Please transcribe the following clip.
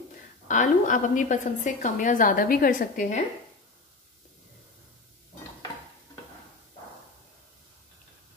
आलू आप अपनी पसंद से कम या ज़्यादा भी कर सकते हैं।